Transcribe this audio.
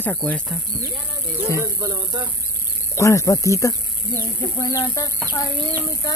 Se acuesta. Sí. ¿Cuáles patitas? Se puede levantar. Ahí en mi casa.